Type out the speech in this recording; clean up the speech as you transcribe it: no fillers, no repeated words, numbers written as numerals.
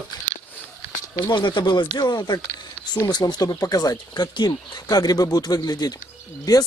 Возможно, это было сделано так с умыслом, чтобы показать, как грибы будут выглядеть без.